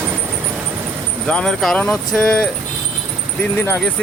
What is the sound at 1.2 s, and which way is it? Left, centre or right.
Speech, centre.